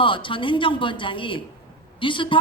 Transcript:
전 행정부원장이 뉴스탑.